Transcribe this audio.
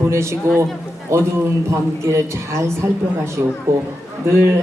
보내시고 어두운 밤길 잘 살펴가시옵고 늘.